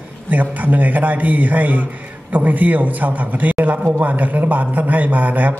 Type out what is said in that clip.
นะครับทำยังไงก็ได้ที่ให้นักท่องเที่ยวชาวต่างประเทศได้รับงบประมาณจากรัฐบาลท่านให้มานะครับ